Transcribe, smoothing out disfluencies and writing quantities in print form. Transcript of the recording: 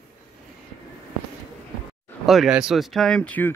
Alright guys, so it's time to